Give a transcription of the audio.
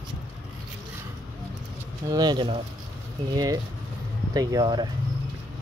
ले जनाब, ये तैयार है।